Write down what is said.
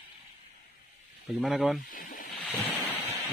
Bagaimana kawan?